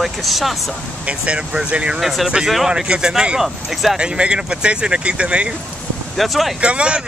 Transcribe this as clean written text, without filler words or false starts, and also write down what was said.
Like cachaça. Instead of Brazilian rum. So you Instead of Brazilian rum, want to keep the name. Rum. Exactly. And you're making a petition to keep the name? That's right. Come on,